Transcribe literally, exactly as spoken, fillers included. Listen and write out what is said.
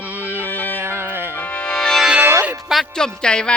เลยปักจมใจไว้